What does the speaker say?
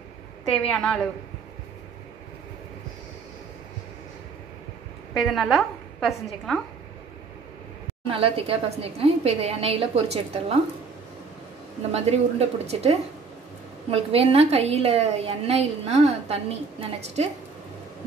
தேவையான அளவு. இப்போ இதை நல்லா பிசைஞ்சிக்கலாம். நல்லா திக்காக பிசைஞ்சிக்கலாம். இப்போ இதை எண்ணெயில் பொரிச்சு எடுத்துடலாம். இந்த மாதிரி உருண்டை பிடிச்சிட்டு உங்களுக்கு வேணும்னா கையில் எண்ணெய் இல்லைன்னா தண்ணி நினச்சிட்டு.